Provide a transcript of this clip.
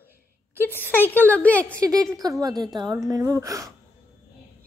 कि साइकिल अभी एक्सीडेंट करवा देता और मेरे को।